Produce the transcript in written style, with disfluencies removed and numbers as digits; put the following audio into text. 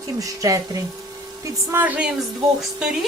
Щетрий. Підсмажуємо з двох сторін.